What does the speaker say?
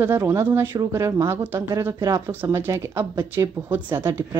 ज़्यादा रोना धोना शुरू करे और माँ को तंग करे तो फिर आप लोग समझ जाएं कि अब बच्चे बहुत ज़्यादा डिप्रेस।